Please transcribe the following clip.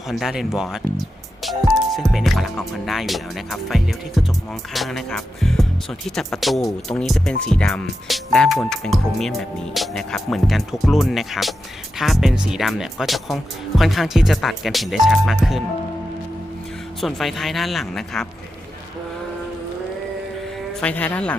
Honda Lane Watch ซึ่งเป็นเอกลักษณ์ของ Honda อยู่แล้วนะครับ ไฟเลี้ยวที่กระจกมองข้างนะครับ ส่วนที่จับประตูตรงนี้จะเป็นสีดำด้านบนจะเป็นโครเมียมแบบนี้นะครับ เหมือนกันทุกรุ่นนะครับ ถ้าเป็นสีดำเนี่ยก็จะค่อนข้างที่จะตัดกันเห็นได้ชัดมากขึ้น ส่วนไฟท้ายด้านหลังนะครับ ไฟท้ายด้านหลัง